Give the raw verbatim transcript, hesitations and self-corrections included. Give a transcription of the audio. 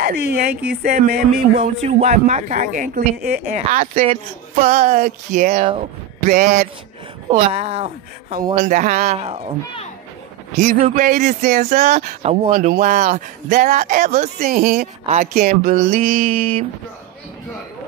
Daddy Yankee said, "Mammy, won't you wipe my cock and clean it?" And I said, fuck you, bitch. Wow, I wonder how. He's the greatest dancer, I wonder why, that I've ever seen. I can't believe.